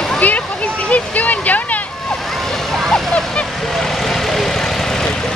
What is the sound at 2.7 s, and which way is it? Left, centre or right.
Vehicle, centre.